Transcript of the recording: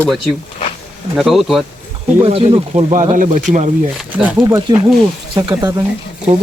બચ્યું ન કહું તો. હું બચ્યું? ખોલબા હતા એટલે બચી મારવી. હું બચ્યું, હું શક કરતા તમે?